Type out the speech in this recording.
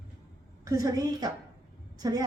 คือเชอรี่กับเชอรี่